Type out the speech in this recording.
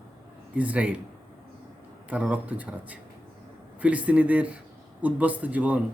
Israel তারা রক্ত ঝরাচ্ছে। ফিলিস্তিনিদের উদ্বস্ত জীবন।